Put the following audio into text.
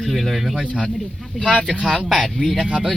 คืนเลยไม่ค่อยชัด ภาพจะค้าง 8 วินะครับแล้ว